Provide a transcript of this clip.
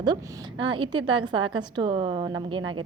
ಇತ್ತಿತ್ತಾಗ ಸಾಕಷ್ಟು ನಮಗೇನಾಗೈತೆ.